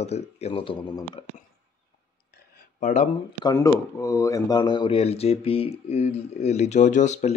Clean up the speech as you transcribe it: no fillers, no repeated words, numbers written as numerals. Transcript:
എന്ന് തോന്നുന്നുണ്ട്. പടം കണ്ടു. എന്താണ് ഒരു LJP Lijo Jose.